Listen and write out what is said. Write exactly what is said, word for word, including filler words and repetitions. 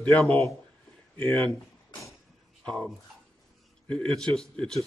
Demo, and um, it- it's just, it's just.